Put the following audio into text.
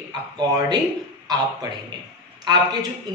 According आप पढ़ेंगे। आपके जो।